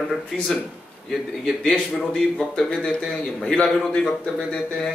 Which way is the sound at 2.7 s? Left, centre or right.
Centre.